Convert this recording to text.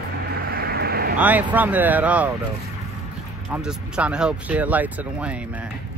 I ain't from here at all, though. I'm just trying to help shed light to the Wayne, man.